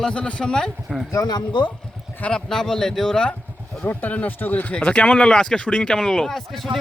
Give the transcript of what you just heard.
চলাচলের সময় যখন আমগো খারাপ না বলে দেওরা রোডটারে নষ্ট করে থুয়ে। আচ্ছা, কেমন লাগলো আজকে শুটিং, কেমন লাগলো? আজকে শুটিং।